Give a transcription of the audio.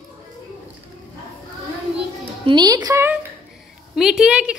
नीक है, मीठी है कि?